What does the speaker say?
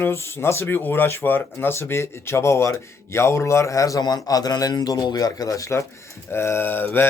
Nasıl bir uğraş var, nasıl bir çaba var. Yavrular her zaman adrenalin dolu oluyor arkadaşlar. Ve